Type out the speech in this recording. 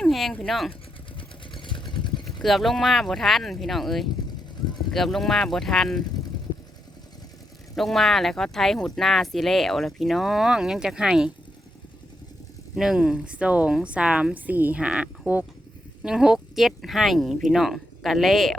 แฮงพี่น้อง เกือบลงมาบ่ทันพี่น้องเอ้ย เกือบลงมาบ่ทัน ลงมาแล้วเขาไถหุดหน้าสิแล้วล่ะพี่น้องยังจะให้ หนึ่งสองสามสี่ห้าหก ยังหกเจ็ดให้พี่น้องกันแล้